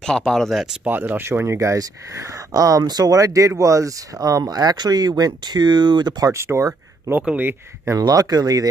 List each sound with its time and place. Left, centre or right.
0.0 s speech: centre
0.5 s speech: centre
0.8 s speech: right
6.3 s speech: right
7.2 s speech: right
8.0 s speech: right